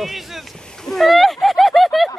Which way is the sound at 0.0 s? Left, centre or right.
Centre.